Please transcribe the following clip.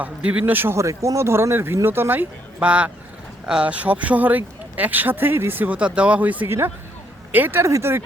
বিভিন্ন শহরে কোনো ধরনের ভিন্নতা নাই বা সব শহরে একসাথেই রিসিভতা দেওয়া হয়েছে কিনা, এটার ভিতরে।